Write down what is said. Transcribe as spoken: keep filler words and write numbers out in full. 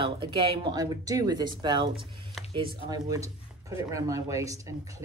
Again, what I would do with this belt is I would put it around my waist and clip.